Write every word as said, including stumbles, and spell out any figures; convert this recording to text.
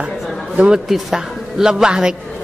Dama tiit sax la baax rek.